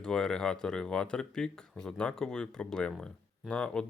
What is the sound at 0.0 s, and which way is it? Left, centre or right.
Speech, centre.